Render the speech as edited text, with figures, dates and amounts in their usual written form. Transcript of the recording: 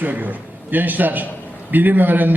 Söylüyor. Gençler, bilim öğrenme.